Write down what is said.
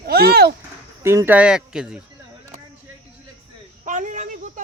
তিনটায় 1 কেজি। পানির আমি।